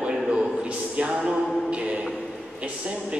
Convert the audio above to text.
Quello cristiano che è sempre